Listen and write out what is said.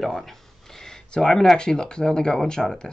On. So I'm going to actually look because I only got one shot at this.